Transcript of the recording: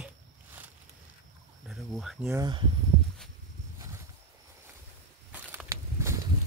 Udah ada buahnya.